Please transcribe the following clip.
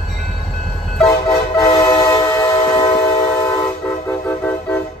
(no speech)